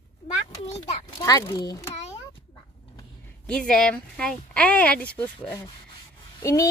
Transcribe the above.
Bak mi da. Hadi. Gizem. Hai. Hadi push. Ini.